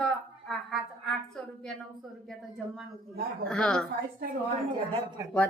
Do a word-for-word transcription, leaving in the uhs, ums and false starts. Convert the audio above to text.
આ સાત આઠસો રૂપિયા, નવસો રૂપિયા તો જમવાનું થઈ જાય. હા. ફાઈવ સ્ટાર હોટલમાં વધારે થાય.